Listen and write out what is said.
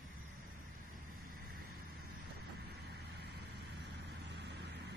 (no speech)